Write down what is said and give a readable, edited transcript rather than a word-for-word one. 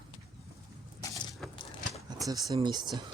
А це все місце.